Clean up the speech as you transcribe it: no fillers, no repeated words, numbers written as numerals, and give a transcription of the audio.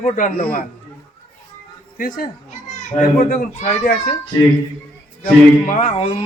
দণ্ডবান, ঠিক আছে। এরপর দেখুন সাইডে আছে মা।